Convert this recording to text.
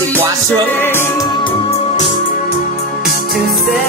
Quá sướng.